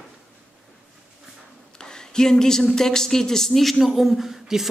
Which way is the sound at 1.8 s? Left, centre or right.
Centre.